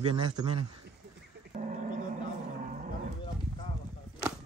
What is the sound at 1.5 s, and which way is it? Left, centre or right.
Wild animals, right.